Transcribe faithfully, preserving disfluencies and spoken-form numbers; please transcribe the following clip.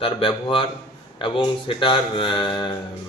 তার ব্যবহার এবং সেটার।